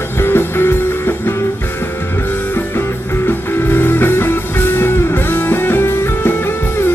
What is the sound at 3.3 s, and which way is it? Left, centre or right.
Music, left.